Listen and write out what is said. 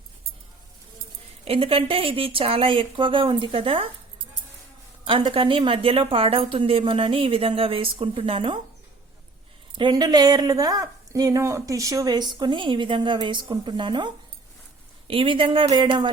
ఎందుకంటే ఇది చాలా ఎక్కువగా ఉంది కదా, అందుకని మధ్యలో పాడవుతుందేమోనని ఈ విధంగా వేసుకుంటున్నాను. రెండు లేయర్లుగా నేను టిష్యూ వేసుకుని ఈ విధంగా వేసుకుంటున్నాను. ఈ విధంగా వేయడం వల్ల